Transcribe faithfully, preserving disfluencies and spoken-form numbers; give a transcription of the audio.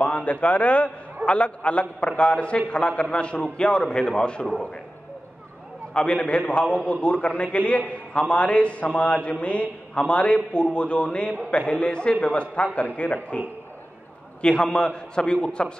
बांधकर अलग अलग प्रकार से खड़ा करना शुरू किया और भेदभाव शुरू हो गए। अब इन भेदभावों को दूर करने के लिए हमारे समाज में हमारे पूर्वजों ने पहले से व्यवस्था करके रखी कि हम सभी उत्सव।